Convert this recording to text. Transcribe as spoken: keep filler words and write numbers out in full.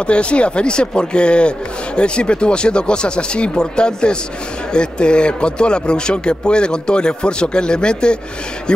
Te decía, felices porque él siempre estuvo haciendo cosas así importantes, este, con toda la producción que puede, con todo el esfuerzo que él le mete. Y